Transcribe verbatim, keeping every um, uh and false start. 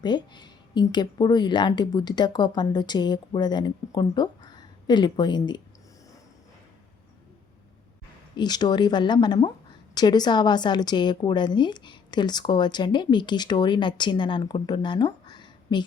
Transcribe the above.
ఇంకెప్పుడు ఇలాంటి బుద్ధి తక్కువ పనులు చేయకూడదనుకుంటూ వెళ్ళిపోయింది. ఈ స్టోరీ వల్ల మనము చెడు సావాసాలు చేయకూడదని తెలుసుకోవచ్చండి. మీకు ఈ స్టోరీ నచ్చిందని అనుకుంటున్నాను. మీకు.